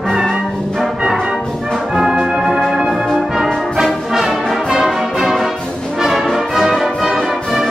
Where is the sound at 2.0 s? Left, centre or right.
Centre.